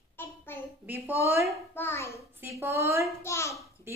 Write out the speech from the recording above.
Apple. B for ball. C for cat. D.